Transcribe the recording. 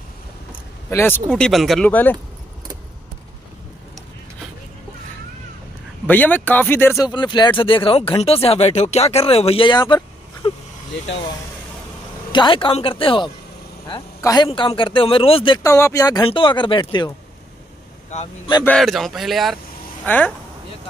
पहले मैं स्कूटी बंद कर लूँ पहले। भैया मैं काफ़ी देर से अपने फ्लैट से देख रहा हूँ, घंटों से यहाँ बैठे हो, क्या कर रहे हो भैया यहाँ पर? लेटा हुआ हूँ। क्या है काम करते हो आप? हाँ? काहे काम करते हो? मैं रोज देखता हूँ आप यहाँ घंटों आकर बैठते हो। काम ही मैं बैठ जाऊँ पहले यार। हैं?